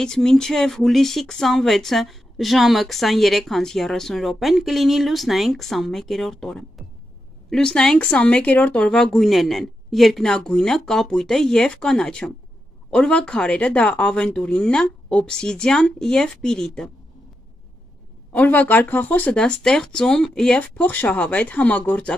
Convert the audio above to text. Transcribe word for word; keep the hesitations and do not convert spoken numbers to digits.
Մինչև հուլիսի քսանվեցը ժամը քսաներեք անց երեսուն րոպեն կլինի լուսնային քսանմեկերորդ օրը։ Լուսնային քսանմեկերորդ օրվա գույներն են՝ երկնագույնը, կապույտը և կանաչը։ Օրվա քարերը դա ավենտուրինն է, օբսիդիան և պիրիտը։ Օրվա կարգախոսը դա ստեղծում և փոխշահավետ համագործակցություն։